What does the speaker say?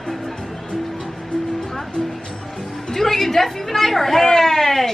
Dude, are you deaf? Even I heard her. Hey!